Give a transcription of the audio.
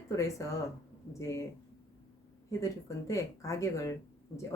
해서 이제 해드릴 건데 가격을 이제.